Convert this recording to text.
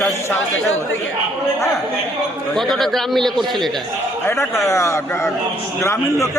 সাল থেকে হচ্ছে। হ্যাঁ। কতটা গ্রাম মিলে করছেন এটা? এটা গ্রামীণ লোকের।